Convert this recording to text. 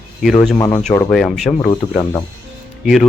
ఈరోజు మనం చూడబోయే అంశం రూతు గ్రంథం. ఈ